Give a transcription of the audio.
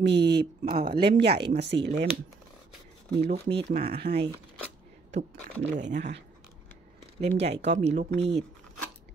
มีเล่มใหญ่มา4เล่ม มีลูกมีดมาให้ ทุกอันเลยนะคะ เล่มใหญ่ก็มีลูกมีด